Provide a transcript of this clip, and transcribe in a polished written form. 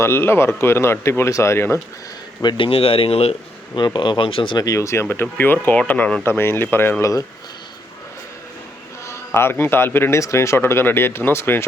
നല്ല വർക്ക് വരുന്ന അടിപൊളി സാരിയാണ്. വെഡ്ഡിങ് കാര്യങ്ങൾ ഫങ്ഷൻസിനൊക്കെ യൂസ് ചെയ്യാൻ പറ്റും. പ്യുവർ കോട്ടൺ ആണ് കേട്ടോ മെയിൻലി പറയാനുള്ളത്. ആർക്കെങ്കിലും താല്പര്യം ഉണ്ടെങ്കിൽ സ്ക്രീൻഷോട്ട് എടുക്കാൻ റെഡി ആയിട്ടിരുന്നോ. സ്ക്രീൻഷോട്ട്.